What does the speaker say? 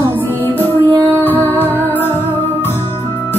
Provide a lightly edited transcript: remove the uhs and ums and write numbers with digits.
Gì.